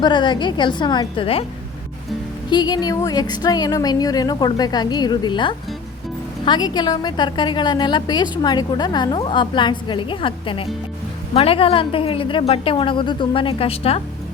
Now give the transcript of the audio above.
ಗೊಬ್ಬರದಾಗೆ ಕೆಲಸ ಮಾಡ್ತದೆ. ಹೀಗೆ ನೀವು ಎಕ್ಸ್ಟ್ರಾ ಏನೋ ಮೆನ್ಯೂರ್ ಏನೋ ಕೊಡಬೇಕಾಗಿ ಇರುವುದಿಲ್ಲ. ಹಾಗೆ ಕೆಲವೊಮ್ಮೆ ತರಕಾರಿಗಳನ್ನೆಲ್ಲ ಪೇಸ್ಟ್ ಮಾಡಿ ಕೂಡ ನಾನು ಆ ಪ್ಲಾಂಟ್ಸ್ಗಳಿಗೆ ಹಾಕ್ತೇನೆ. ಮಳೆಗಾಲ ಅಂತ ಹೇಳಿದರೆ ಬಟ್ಟೆ ಒಣಗೋದು ತುಂಬಾ ಕಷ್ಟ.